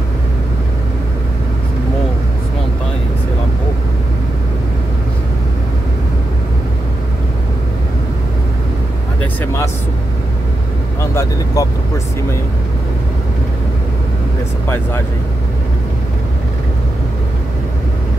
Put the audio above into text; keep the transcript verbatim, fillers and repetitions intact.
Esse morro, essa montanha, sei lá, morro. Mas deve ser massa andar de helicóptero por cima aí, ver essa paisagem aí.